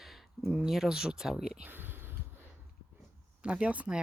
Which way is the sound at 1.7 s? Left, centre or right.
Right.